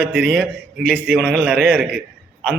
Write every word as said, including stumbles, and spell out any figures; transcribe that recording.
தெரியும், இங்கிலீஷ் தீவனங்கள் நிறைய இருக்குது. அந்த.